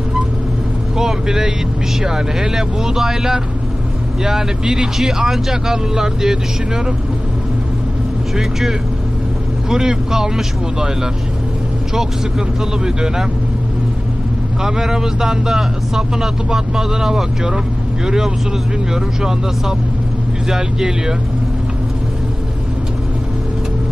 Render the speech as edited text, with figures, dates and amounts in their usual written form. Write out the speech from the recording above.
Komple gitmiş yani. Hele buğdaylar yani 1-2 ancak alırlar diye düşünüyorum. Çünkü kuruyup kalmış buğdaylar. Çok sıkıntılı bir dönem. Kameramızdan da sapın atıp atmadığına bakıyorum. Görüyor musunuz bilmiyorum. Şu anda sap güzel geliyor.